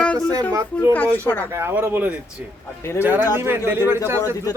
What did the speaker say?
মাত্র 900 টাকায়, আবারও বলে দিচ্ছি। আর যারা নেবেন ডেলিভারি চার্জ। দিতে।